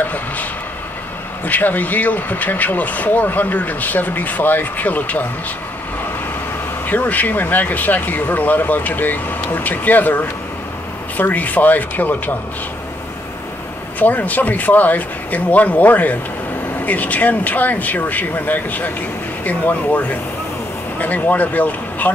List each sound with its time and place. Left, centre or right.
0.0 s vehicle: left
1.4 s speech: left
6.9 s speech: left
13.9 s speech: left